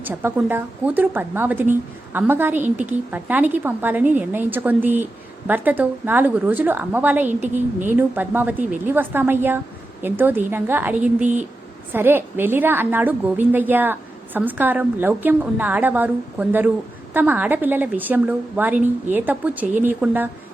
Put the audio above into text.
చెప్పకుండా కూతురు పద్మావతిని అమ్మగారి ఇంటికి పట్నానికి పంపాలని నిర్ణయించుకుంది. భర్తతో 4 రోజులు అమ్మవాళ్ళ ఇంటికి నేను పద్మావతి వెళ్ళి వస్తామయ్యా ఎంతో దీనంగా అడిగింది. సరే వెళ్ళిరా అన్నాడు గోవిందయ్య. సంస్కారం లౌక్యం ఉన్న ఆడవారు కొందరు తమ ఆడపిల్లల విషయంలో వారిని ఏ తప్పు చేయనీయకుండా.